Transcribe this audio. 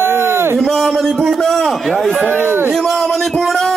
ꯏꯃꯥ ꯃꯅꯤꯄꯨꯔꯅ! ꯌꯥꯏꯐꯔꯦ! ꯏꯃꯥ ꯃꯅꯤꯄꯨꯔꯅ!